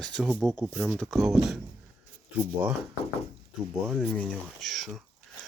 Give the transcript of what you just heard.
З цього боку прям така от труба. Труба алюмінієва чи що.